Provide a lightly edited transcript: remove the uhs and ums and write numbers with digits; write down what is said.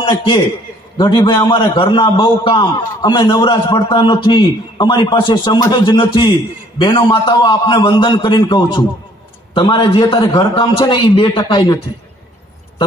કે ગઢીભાઈ, અમારે ઘરના બહુ કામ, અમે નવરાજ પડતા નથી, અમારી પાસે સમય જ નથી. બહેનો માતાઓ, આપને વંદન કરીને કહું છું, તમારે જે તારે ઘરકામ છે ને એ 2% નથી.